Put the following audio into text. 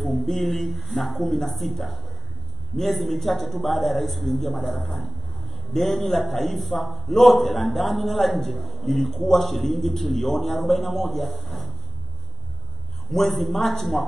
2016, miezi michache tu baada ya rais kuingia madarakani, deni la taifa lote la ndani na la nje lilikuwa shilingi trilioni 41. Mwezi Machi mwaka